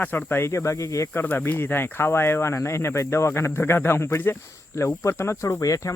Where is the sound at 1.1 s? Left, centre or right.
Left.